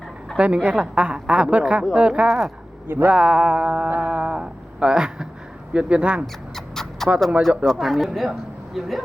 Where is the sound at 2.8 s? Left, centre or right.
Right.